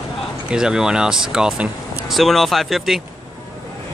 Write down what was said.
Here's everyone else golfing. Silver 550.